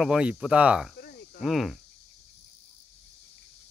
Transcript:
보면 이쁘다. 그러니까. 응.